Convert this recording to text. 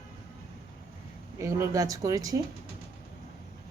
এগুলোর গাছ করেছি।